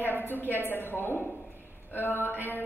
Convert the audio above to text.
Have two cats at home, and